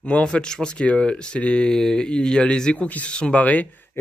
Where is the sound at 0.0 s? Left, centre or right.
Centre.